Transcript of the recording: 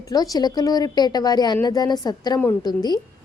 లో చిలకలూరిపేట వారి అన్నదాన సత్రం ఉంటుంది.